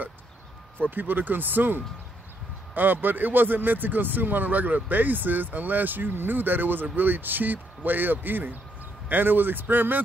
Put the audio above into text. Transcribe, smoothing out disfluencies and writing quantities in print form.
For people to consume. But it wasn't meant to consume on a regular basis unless you knew that it was a really cheap way of eating. And it was experimental.